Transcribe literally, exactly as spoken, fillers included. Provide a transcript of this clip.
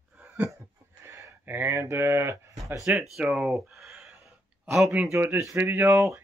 And uh, that's it. So I hope you enjoyed this video.